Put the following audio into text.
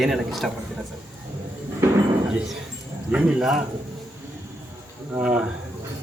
ಏನು ಹೇಳಕ್ಕೆ ಇಷ್ಟಪಡ್ತೀರಾ ಸರ್? ಏನಿಲ್ಲ.